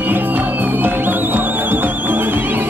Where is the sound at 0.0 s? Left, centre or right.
Right.